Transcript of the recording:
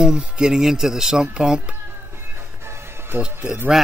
Getting into the sump pump. The rat.